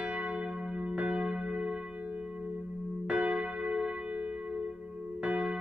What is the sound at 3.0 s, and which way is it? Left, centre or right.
Church bell, right.